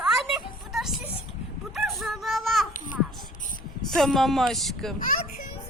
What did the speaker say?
Anne bu da şiş, bu da canavar maske. Tamam aşkım. Aa, kırmızı.